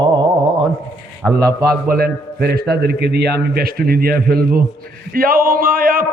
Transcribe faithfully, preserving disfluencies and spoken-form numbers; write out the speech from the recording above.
আল্লাহ পাক বলেন, ফেরেশতাদেরকে দিয়ে আমি বেষ্টনী দিয়ে ফেলবো। ইয়াউমা।